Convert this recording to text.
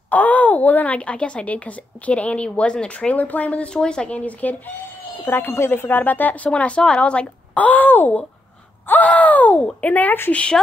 Oh, well then I guess I did, because Kid Andy was in the trailer playing with his toys, like Andy's a kid. But I completely forgot about that. So when I saw it, I was like, oh! Oh! And they actually show.